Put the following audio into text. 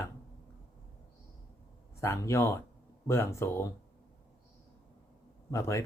สังโยชน์เบื้องสูง เมื่อเผย